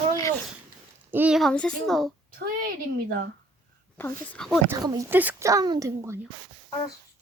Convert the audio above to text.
이미 밤샜어. 토요일입니다. 밤샜어. 어, 잠깐만. 이때 숙제하면 되는 거 아니야? 알았어.